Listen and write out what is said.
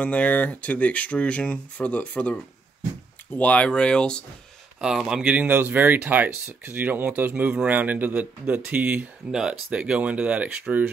In there to the extrusion for the Y rails. I'm getting those very tight because you don't want those moving around into the T nuts that go into that extrusion.